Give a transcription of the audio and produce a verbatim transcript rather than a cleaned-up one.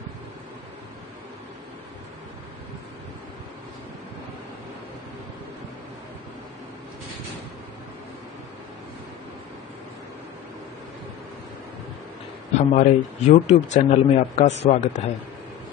हमारे YouTube channel में आपका स्वागत है।